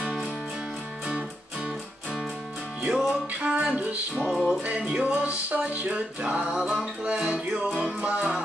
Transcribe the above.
You're kinda small and you're such a doll. I'm glad you're mine.